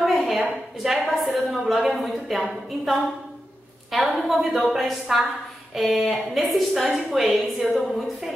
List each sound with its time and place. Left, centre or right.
0.0 s a woman's voice: centre